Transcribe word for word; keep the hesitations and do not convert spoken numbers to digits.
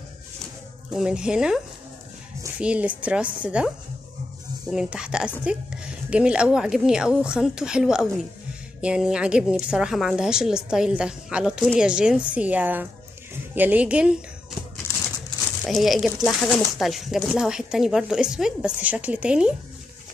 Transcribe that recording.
ومن هنا في الاستراس ده، ومن تحت استك. جميل قوي وعجبني قوي، وخامته حلوة قوي، يعني عجبني بصراحة. ما عندهاش ال style ده على طول، يا جينز يا يا ليجن، فهي إيه جابت لها حاجة مختلفة. جابت لها واحد تاني برضو أسود بس شكل تاني.